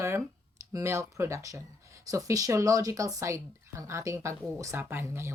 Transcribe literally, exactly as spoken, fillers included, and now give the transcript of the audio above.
Milk production. So, physiological side ang ating pag-uusapan ngayon.